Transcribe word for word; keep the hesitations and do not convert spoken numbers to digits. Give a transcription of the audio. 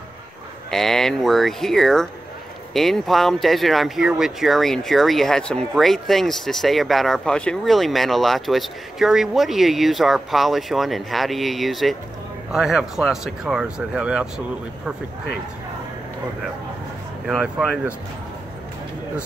And we're here in Palm Desert. I'm here with Jerry, and Jerry, you had some great things to say about our polish. It really meant a lot to us. Jerry, what do you use our polish on and how do you use it? I have classic cars that have absolutely perfect paint on them, and I find this, this